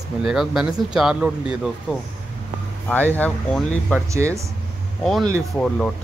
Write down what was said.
मिलेगा। मैंने सिर्फ 4 लोट लिए दोस्तों। I have only purchase only 4 lot.